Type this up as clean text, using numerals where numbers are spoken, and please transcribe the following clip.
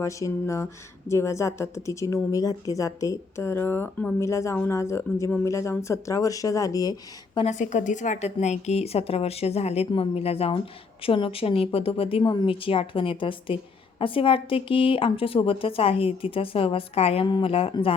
सवाशीण जेव्हा जातात तर तिची नवमी घातली जाते. तर मम्मीला जाऊन आज म्हणजे मम्मीला जाऊन 17 वर्ष झाली आहे, पण असे कधीच वाटत नाही की 17 वर्ष झालेत मम्मीला जाऊन. क्षणोक्षणी पदोपदी मम्मीची आठवण येत असते. असे वाटते की आमच्यासोबतच आहे, तिचा सहवास कायम मला.